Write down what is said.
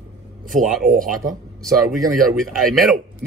Full art or hyper. So we're going to go with a metal.